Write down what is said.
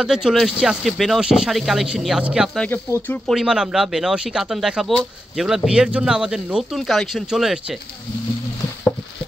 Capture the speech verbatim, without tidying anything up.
চলে এসেছি আজকে বেনারসি শাড়ি কালেকশন নিয়ে। আজকে আপনাকে প্রচুর পরিমাণ আমরা বেনারসি কাতান দেখাবো, যেগুলো বিয়ের জন্য আমাদের নতুন কালেকশন চলে এসেছে।